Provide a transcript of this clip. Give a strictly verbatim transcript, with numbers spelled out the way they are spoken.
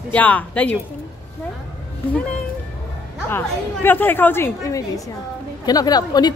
Yeah, then you. 啊，不要太靠近，因为等一下。Cannot, cannot, only.